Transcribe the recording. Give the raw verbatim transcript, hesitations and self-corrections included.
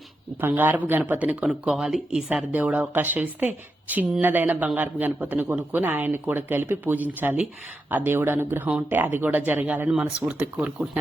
బంగారపు గణపతిని కొనుక్కోవాలి. ఈసారి దేవుడు అవకాశం ఇస్తే చిన్నదైన బంగారపు గణపతిని కొనుక్కొని ఆయన్ని కూడా కలిపి పూజించాలి. ఆ దేవుడు అనుగ్రహం ఉంటే అది కూడా జరగాలని మనస్ఫూర్తిగా కోరుకుంటున్నాను.